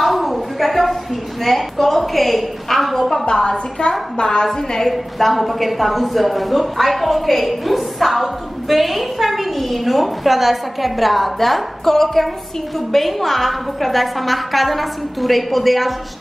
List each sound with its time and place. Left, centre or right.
0.0 s a sound: centre
3.3 s a woman's voice: left
4.5 s a woman's voice: centre
5.2 s a woman's voice: centre